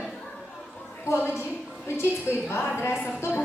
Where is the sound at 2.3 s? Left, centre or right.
Left.